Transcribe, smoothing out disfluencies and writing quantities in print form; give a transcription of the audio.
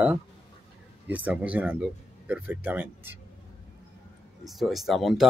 Y está funcionando perfectamente. Listo, está montada.